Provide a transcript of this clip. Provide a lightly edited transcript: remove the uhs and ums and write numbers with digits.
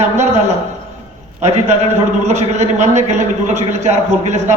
आमदार झाला. अजितदादांनी थोडं दुर्लक्ष केलं, त्यांनी मान्य केलं. मी दुर्लक्ष केलं, चार फोन केले. सदा.